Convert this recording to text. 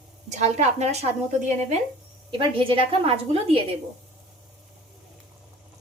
ঝালটা আপনারা স্বাদ মতো দিয়ে নেবেন। এবার ভেজে রাখা মাছগুলো দিয়ে দেব।